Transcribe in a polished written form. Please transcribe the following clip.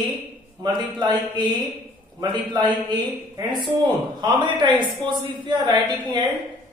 A multiply A multiply A and so on. How many times? Suppose if we are writing n